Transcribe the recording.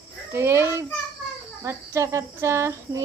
তো এই বাচ্চা কাচ্চা নিয়ে।